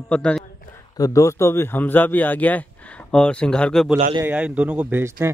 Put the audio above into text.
पता नहीं। तो दोस्तों अभी हमज़ा भी आ गया है और सिंघार को बुला लिया यार, इन दोनों को भेजते हैं।